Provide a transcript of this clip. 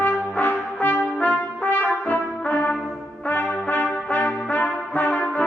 (no speech)